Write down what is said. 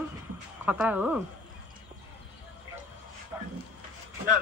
खतरा हो।